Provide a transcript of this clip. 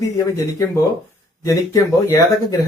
ജനിക്കുമ്പോ ഏതൊക്കെ ഗ്രഹ